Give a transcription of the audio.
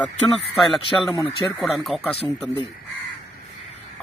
అత్యున్నత స్థాయి లక్ష్యాలను మనం చేరుకోవడానికి అవకాశం ఉంటుంది.